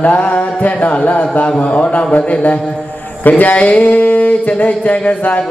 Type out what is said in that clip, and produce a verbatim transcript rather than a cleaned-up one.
လာထဲနော်လာသာဘောအောတော်ပတိလဲကြကြချလေချက်ကစား။